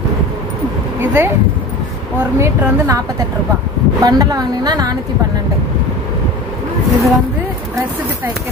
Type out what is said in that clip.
இது ஒரு மீட்ரு வந்து 48 ரூபாய். பண்டல் வாங்கினீங்கன்னா 412. இது வந்து ட்ரெஸ்ஸுக்கு தைக்கிற.